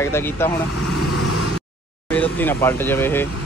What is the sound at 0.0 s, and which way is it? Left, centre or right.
Speech, centre.